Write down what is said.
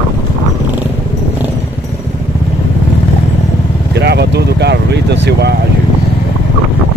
Grava tudo, Carlitos Silvagens.